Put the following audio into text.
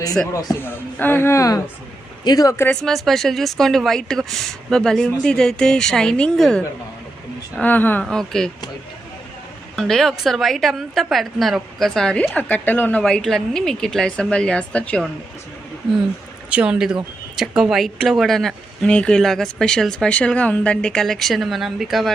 కూడా వస్తాయి మేడం. ఆహా. ఇది ఒక క్రిస్మస్ స్పెషల్ చూసుకోండి. వైట్ భలే ఉంది ఇదైతే, షైనింగ్. పెడదాం ఒక్క నిమిషం. ఆహా, ఓకే. వైట్. అండి, ఒకసారి వైట్ అంతా పెడుతున్నారు. ఒక్కసారి ఆ కట్టలో ఉన్న వైట్లన్నీ మీకు ఇట్లా అసెంబుల్ చేస్తారు చూడండి. చూడండి, ఇదిగో చక్క వైట్లో కూడా మీకు ఇలాగ స్పెషల్ స్పెషల్గా ఉందండి కలెక్షన్ మన అంబికా.